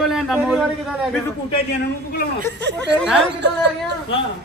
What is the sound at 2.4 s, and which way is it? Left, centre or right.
Speech, right.